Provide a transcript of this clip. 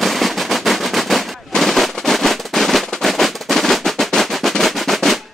(no speech)